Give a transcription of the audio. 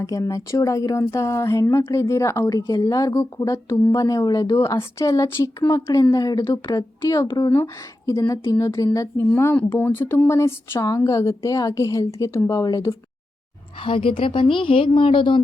ಹಾಗೆ ಮೆಚೂರ್ಡ್ ಆಗಿರುವಂತಹ ಹೆಣ್ಮಕ್ಳಿದ್ದೀರಾ, ಅವರಿಗೆಲ್ಲರಿಗೂ ಕೂಡ ತುಂಬಾ ಒಳ್ಳೆಯದು. ಅಷ್ಟೇ ಅಲ್ಲ, ಚಿಕ್ಕ ಮಕ್ಕಳಿಂದ ಹಿಡಿದು ಪ್ರತಿಯೊಬ್ಬರೂ ಇದನ್ನು ತಿನ್ನೋದ್ರಿಂದ ನಿಮ್ಮ ಬೋನ್ಸು ತುಂಬಾ ಸ್ಟ್ರಾಂಗ್ ಆಗುತ್ತೆ, ಹಾಗೆ ಹೆಲ್ತ್ಗೆ ತುಂಬ ಒಳ್ಳೆಯದು. ಹಾಗಿದ್ರೆ ಬನ್ನಿ, ಹೇಗೆ ಮಾಡೋದು ಅಂತ.